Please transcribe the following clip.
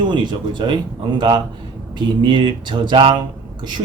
그죠? 뭔가 비밀, 저장, 그.